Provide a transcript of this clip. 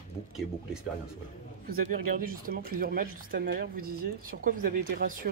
Qui ait beaucoup d'expérience. Voilà. Vous avez regardé justement plusieurs matchs du Stade Malherbe, vous disiez, sur quoi vous avez été rassuré?